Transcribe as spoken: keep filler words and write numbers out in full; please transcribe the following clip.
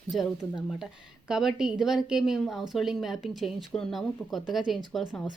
జరుగుతుందన్నమాట. కాబట్టి ఇదివరకే మేము house holding mapping చేయించుకుని ఉన్నాము, ఇప్పుడు కొత్తగా చేయించుకోవాల్సిన అవసరం.